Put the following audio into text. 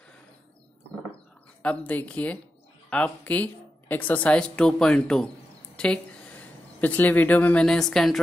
अब देखिए आपकी एक्सरसाइज 2.2, ठीक। पिछले वीडियो में मैंने इसका।